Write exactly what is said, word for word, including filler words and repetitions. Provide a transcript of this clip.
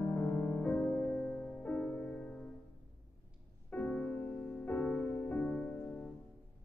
(no speech)